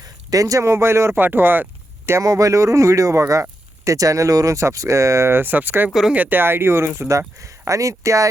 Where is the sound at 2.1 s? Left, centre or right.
Right.